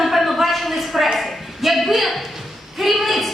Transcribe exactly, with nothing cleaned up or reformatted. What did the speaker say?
Напевно, бачили з преси. Якби керівництво